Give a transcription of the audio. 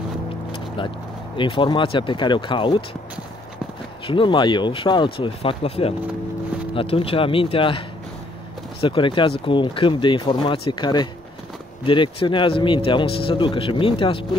La informația pe care o caut, și nu numai eu, și alții fac la fel. Atunci mintea se conectează cu un câmp de informații care direcționează mintea unde să se ducă și mintea spune.